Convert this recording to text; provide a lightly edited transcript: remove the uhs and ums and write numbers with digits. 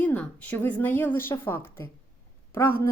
Що визнає лише факти, прагне.